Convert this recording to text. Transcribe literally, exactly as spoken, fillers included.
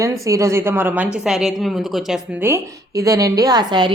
Friends, ఈరోజు అయితే మరో మంచి శారీ అయితే మీ ముందుకు వచ్చేస్తుంది. ఇదేనండి ఆ శారీ.